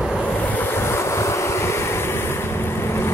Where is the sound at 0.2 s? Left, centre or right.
Left.